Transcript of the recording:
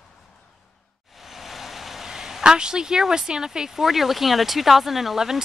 Ashley here with Santa Fe Ford. You're looking at a 2011